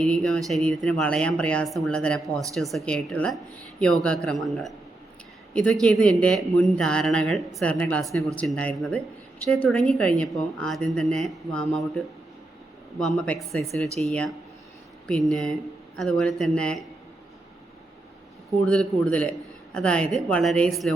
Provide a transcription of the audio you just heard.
ശരീരത്തിന് വളയാൻ പ്രയാസമുള്ള തരം പോസ്റ്റേഴ്സൊക്കെ ആയിട്ടുള്ള യോഗാക്രമങ്ങൾ. ഇതൊക്കെയായിരുന്നു എൻ്റെ മുൻ ധാരണകൾ സാറിൻ്റെ ക്ലാസ്സിനെ കുറിച്ചുണ്ടായിരുന്നത്. പക്ഷേ തുടങ്ങിക്കഴിഞ്ഞപ്പോൾ ആദ്യം തന്നെ വാമപ്പ് എക്സസൈസുകൾ ചെയ്യുക, പിന്നെ അതുപോലെ തന്നെ കൂടുതൽ കൂടുതൽ, അതായത് വളരെ സ്ലോ.